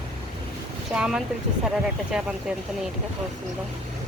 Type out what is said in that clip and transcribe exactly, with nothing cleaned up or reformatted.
చామంతులు చూసారా, రెట్ట చామంతి ఎంత నీట్గా పూసిందో.